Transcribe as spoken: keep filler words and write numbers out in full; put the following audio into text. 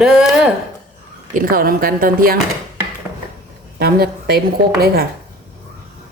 เด้อ กินข้าวนำกันตอนเที่ยง ตำจะเต็มโคกเลยค่ะ